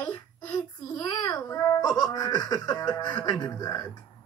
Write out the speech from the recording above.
It's you. I knew that.